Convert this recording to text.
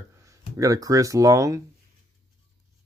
We got a Chris Long.